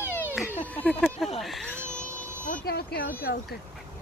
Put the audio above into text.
Okay.